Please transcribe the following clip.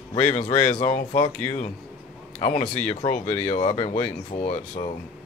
Ravens Red Zone, fuck you. I want to see your crow video. I've been waiting for it, so.